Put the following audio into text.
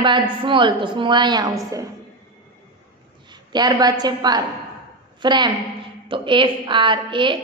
ત્યારબાદ સ્મોલ, તો સ્મોલ અહીંયા આવશે. ત્યારબાદ છે ફાર ફ્રેમ, તો FRA.